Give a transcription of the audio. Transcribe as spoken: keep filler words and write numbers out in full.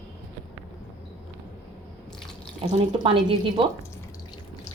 এখন একটু পানি দিয়ে দিব।